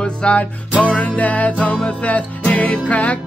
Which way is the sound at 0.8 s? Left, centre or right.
Left.